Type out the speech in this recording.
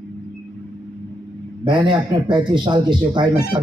मैंने अपने 35 साल की सेवकाई में कभी।